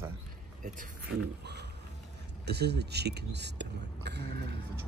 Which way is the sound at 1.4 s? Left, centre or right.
Right.